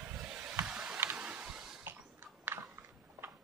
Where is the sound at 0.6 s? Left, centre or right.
Centre.